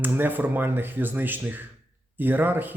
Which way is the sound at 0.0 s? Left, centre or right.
Right.